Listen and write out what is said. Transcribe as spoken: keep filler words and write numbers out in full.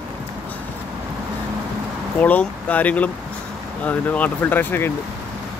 കുളവും കാര്യങ്ങളും പിന്നെ വാട്ടർ ഫിൽട്രേഷനൊക്കെ ഉണ്ട്.